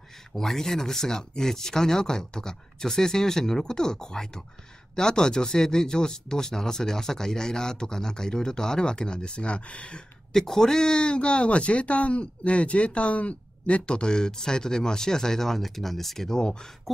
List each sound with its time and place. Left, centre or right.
0.3 s speech: centre
10.3 s speech: centre
16.9 s a sound: centre